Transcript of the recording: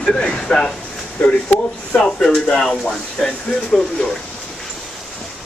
The next stop, 34th South Ferry bound 1. Stand clear to close the door.